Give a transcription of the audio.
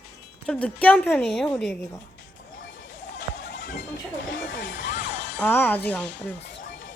좀 늦게 한 편이에요, 우리 애기가. 형 촬영 끝나가네. 아, 아직 안 끝났어.